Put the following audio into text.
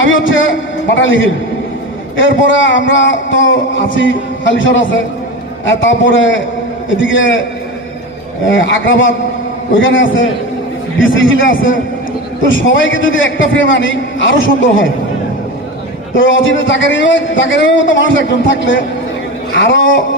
আমি হচ্ছে বাটালি হিল, এরপরে আমরা তো আছি হালিশহর আছে, তারপরে এদিকে আগ্রাবাদ ওইখানে আছে, বিসি হিলে আছে। তো সবাইকে যদি একটা ফ্রেম আনি আরো সুন্দর হয়। তো অচিরে জাকারিয়ার মতো মানুষ একজন থাকলে আরো।